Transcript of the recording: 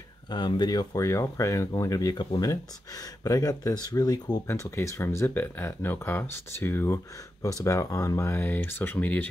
Video for y'all, probably only going to be a couple of minutes, but I got this really cool pencil case from Zippit at no cost to post about on my social media.